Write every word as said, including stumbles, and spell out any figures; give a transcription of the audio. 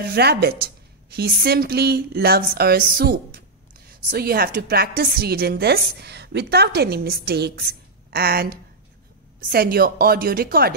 Rabbit. He simply loves our soup. So you have to practice reading this without any mistakes and send your audio recording.